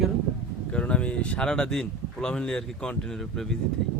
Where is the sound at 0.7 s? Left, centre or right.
Centre.